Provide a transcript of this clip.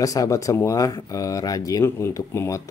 Sahabat semua rajin untuk memotong.